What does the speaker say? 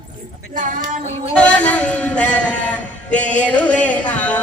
ನಾನು ನಂದನ ಬೇಡುವೆ.